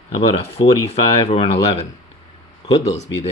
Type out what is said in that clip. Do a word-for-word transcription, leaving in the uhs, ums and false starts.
How about a forty-five or an eleven? Could those be there?